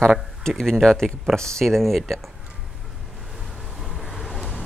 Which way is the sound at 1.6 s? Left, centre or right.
Centre.